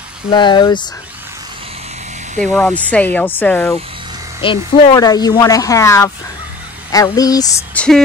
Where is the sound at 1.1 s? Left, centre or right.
Centre; by 2.4 s right.